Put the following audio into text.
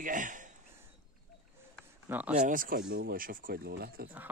Na, azt... Nem, ez kagyló, vajsav kagyló, látod?